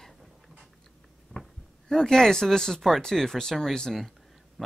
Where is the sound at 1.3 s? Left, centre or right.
Centre.